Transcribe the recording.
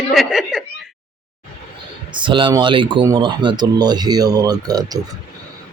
আসসালামু আলাইকুম রহমতুল্লাহি বরকাত।